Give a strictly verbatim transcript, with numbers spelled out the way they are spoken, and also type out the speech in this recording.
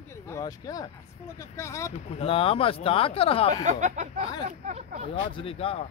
Eu acho que é. Você falou que ia ficar rápido. Não, mas tá, cara, rápido. Para. Aí, ó, desligar, ó.